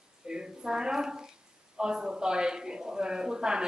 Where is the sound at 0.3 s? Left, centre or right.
Centre.